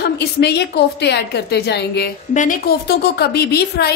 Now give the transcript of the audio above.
हम इसमें ये कोफ्ते ऐड करते जाएंगे। मैंने कोफ्तों को कभी भी फ्राई